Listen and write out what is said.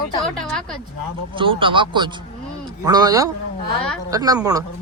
ચૌટા વાક જ. ચૌટા વાકો જ. ભણવા જાઓ? કેટલામાં ભણો?